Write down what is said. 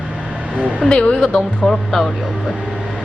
근데 여기가 너무 더럽다, 우리 여보.